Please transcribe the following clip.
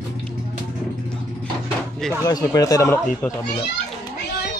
Dito guys, may pinatay na manok dito sa kabila.